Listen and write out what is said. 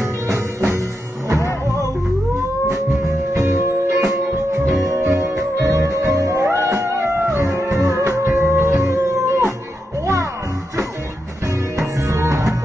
(no speech)